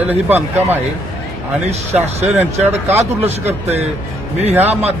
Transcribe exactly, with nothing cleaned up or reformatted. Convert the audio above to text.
ही बांधकाम आहे आणि शासन यांच्याकडे का दुर्लक्ष करतंय? मी ह्या माध्यम.